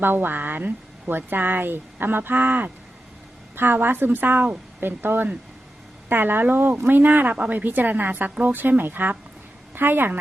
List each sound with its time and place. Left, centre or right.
0.0 s speech: right